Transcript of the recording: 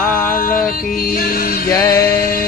લાલ કી જય.